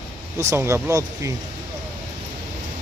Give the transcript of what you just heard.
Tu są gablotki.